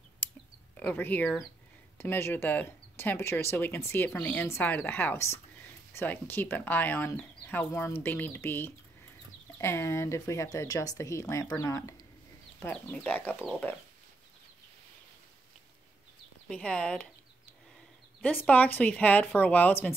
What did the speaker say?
over here to measure the temperature so we can see it from the inside of the house, so I can keep an eye on how warm they need to be and if we have to adjust the heat lamp or not. But let me back up a little bit. We had this box we've had for a while. It's been